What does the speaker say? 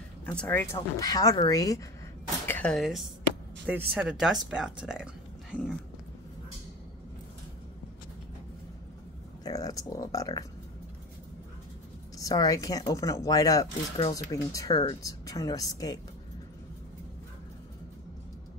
I'm sorry it's all powdery because they just had a dust bath today. Hang on. There, that's a little better. Sorry, I can't open it wide up. These girls are being turds, trying to escape.